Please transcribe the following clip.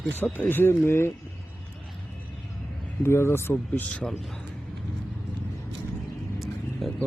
27শে মে 2024 সাল। এখন।